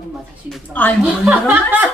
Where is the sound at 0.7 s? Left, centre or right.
Left.